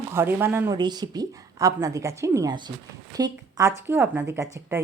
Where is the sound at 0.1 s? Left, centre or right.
Centre.